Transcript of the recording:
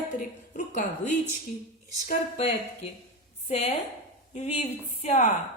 Рукавички і шкарпетки. Це вівця.